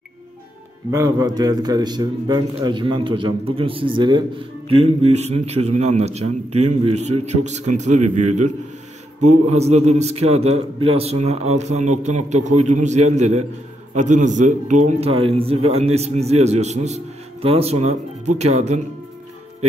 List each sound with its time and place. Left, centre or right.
0.9 s a man's voice: centre